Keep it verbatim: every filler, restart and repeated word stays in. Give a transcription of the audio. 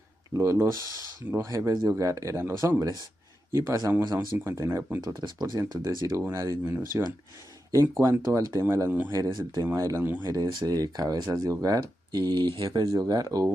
Los, los, los jefes de hogar eran los hombres, y pasamos a un cincuenta y nueve punto tres por ciento, es decir, hubo una disminución. En cuanto al tema de las mujeres, el tema de las mujeres, eh, cabezas de hogar y jefes de hogar, hubo